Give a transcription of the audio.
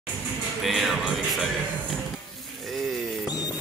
Damn, I'm excited. Hey.